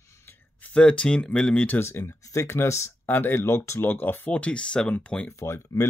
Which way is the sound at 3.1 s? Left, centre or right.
Left.